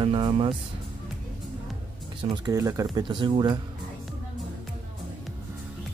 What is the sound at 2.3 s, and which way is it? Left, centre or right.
Speech, centre.